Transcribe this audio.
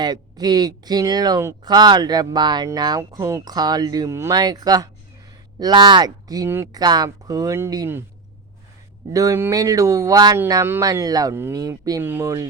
เททิ้งลงท่อระบายน้ำคูคลองหรือไม่ก็ ราดทิ้งตามพื้นดิน โดยไม่รู้ว่าน้ำมันเหล่านี้เป็นมล